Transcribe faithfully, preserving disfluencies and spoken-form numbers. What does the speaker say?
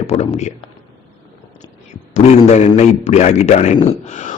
போட முடியாது. இப்படி இருந்தா என்ன, இப்படி ஆக்கிட்டானேன்னு.